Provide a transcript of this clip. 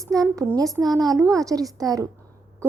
పుణ్యస్నానాలు ఆచరిస్తారు.